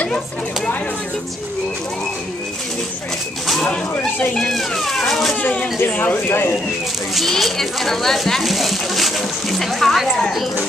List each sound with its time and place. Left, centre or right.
4.4 s speech: centre
5.8 s speech: left
7.2 s a child's voice: centre